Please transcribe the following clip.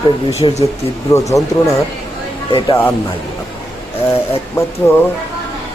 বিষের যে তীব্র যন্ত্রণা, এটা আর নাই। একমাত্র।